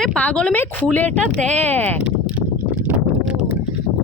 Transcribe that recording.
পাগল মেয়ে, খুলে এটা দেখ।